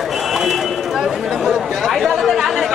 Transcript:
काय झालं?